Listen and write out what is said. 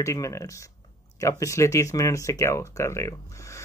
30 minutes, कि आप पिछले 30 मिनट से क्या कर रहे हो।